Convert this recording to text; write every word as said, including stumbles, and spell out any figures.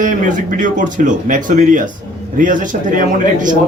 Music video করছিল Maxo Riaz, রিয়াজের সাথে রিয়ামনির একটি।